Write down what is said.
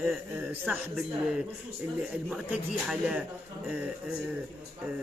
صاحب المعتدي على.